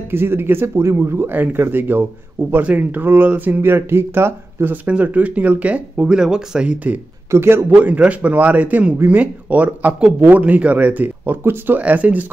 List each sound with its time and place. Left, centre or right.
0.1 s speech: right
3.7 s speech: right
4.8 s a man's voice: right
6.1 s speech: centre
7.2 s a man's voice: right
7.7 s a man's voice: right